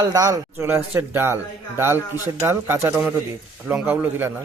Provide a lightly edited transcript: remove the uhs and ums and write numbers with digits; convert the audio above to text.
ডাল চলে আসছে, ডাল। ডাল কিসের ডাল? কাঁচা টমেটো দিয়ে, লঙ্কাগুলো দিলা না।